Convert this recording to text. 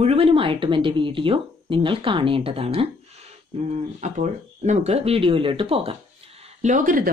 മുഴുവനുമായിട്ടും എന്റെ വീഡിയോ നിങ്ങൾ കാണേണ്ടതാണ്. അപ്പോൾ നമുക്ക് വീഡിയോയിലോട്ട് പോകാം. ലോഗരിതം.